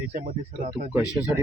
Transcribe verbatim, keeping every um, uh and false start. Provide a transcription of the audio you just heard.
तू त्याच्यामध्ये सर आता जे- कशासाठी?